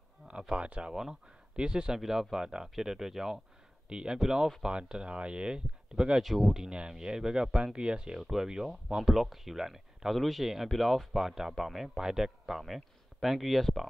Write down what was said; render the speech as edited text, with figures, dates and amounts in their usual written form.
Vater ပေါ့နော်။ This is ampulla of Vater ဖြစ်တဲ့အတွက်ကြောင့်ဒီ ampulla of Vater ရဲ့ဒီဘက်က duodenum ရဲ့ဒီဘက်က pancreas ရဲ့ကိုတွဲပြီးတော့ one block ယူလိုက်မယ်။ဒါဆိုလို့ရှိရင် ampulla of Vater ပါမယ်၊ bile duct ပါမယ်၊ pancreas ပါ။